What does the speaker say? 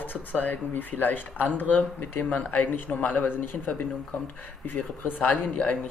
Aufzuzeigen, wie vielleicht andere, mit denen man eigentlich normalerweise nicht in Verbindung kommt, wie viele Repressalien die eigentlich.